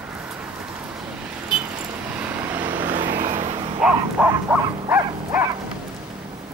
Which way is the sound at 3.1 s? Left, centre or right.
Right.